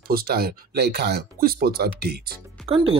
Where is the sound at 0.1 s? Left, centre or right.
Right.